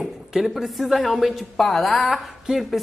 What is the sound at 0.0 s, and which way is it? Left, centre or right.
A woman's voice, centre.